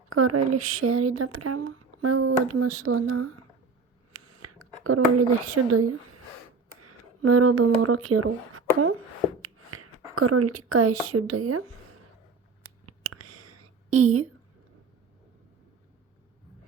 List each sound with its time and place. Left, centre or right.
0.1 s speech: right
0.5 s a sound: right
6.7 s speech: right
12.8 s whispering: right